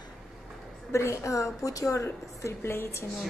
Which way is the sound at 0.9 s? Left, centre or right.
Left.